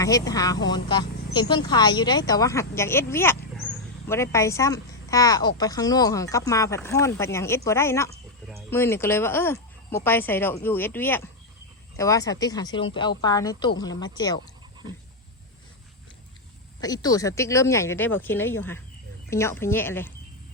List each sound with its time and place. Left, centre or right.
0.0 s speech: centre
16.8 s speech: centre